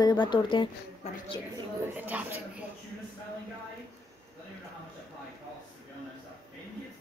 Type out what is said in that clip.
बाद तोड़ते हैं। चलिए लेते हैं आपसे।